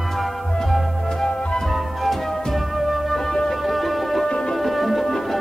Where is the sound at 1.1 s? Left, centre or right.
Centre.